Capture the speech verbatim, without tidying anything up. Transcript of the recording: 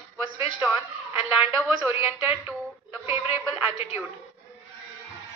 Was switched on and lander was oriented to the favorable attitude.